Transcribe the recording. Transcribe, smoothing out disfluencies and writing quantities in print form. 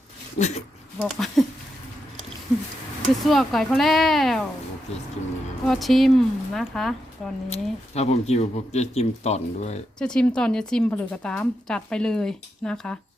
บอก คือซั่วไก่พอแล้ว โอเคชิมนะครับ ก็ชิมนะคะ ตอนนี้ ถ้าผมชิมผมจะชิมต่อนด้วย จะชิมตอนจะชิมผลึกก็ตาม จัดไปเลยนะคะ